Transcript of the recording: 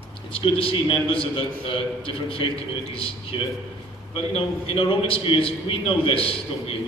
It's good to see members of the different faith communities here. But in our own experience, we know this, don't we?